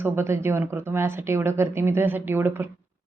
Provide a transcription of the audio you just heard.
सोबतच जेवण करू. तू माझ्यासाठी एवढं करते, मी तुझ्यासाठी एवढं.